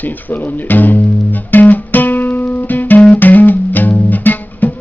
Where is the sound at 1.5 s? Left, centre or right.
Left.